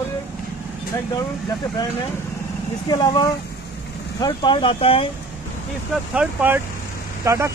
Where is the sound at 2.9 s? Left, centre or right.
Centre.